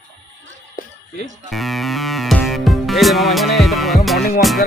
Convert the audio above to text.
কি? এই যে মামা, এখানে এটা মর্নিং ওয়াক।